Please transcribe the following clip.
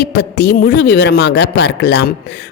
பற்றி முழு விவரமாக பார்க்கலாம்.